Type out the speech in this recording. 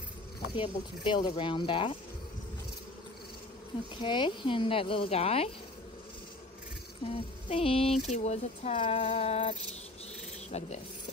I'll be able to build around that. Okay, and that little guy, I think he was attached like this.